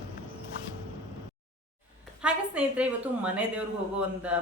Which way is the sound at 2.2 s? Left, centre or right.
Centre.